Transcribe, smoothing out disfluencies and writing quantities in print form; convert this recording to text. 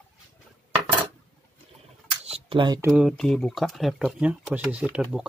Setelah itu dibuka laptopnya, posisi terbuka.